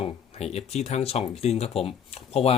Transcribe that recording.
ให้ FC ทางช่องอีกทีนึงครับผม เพราะว่า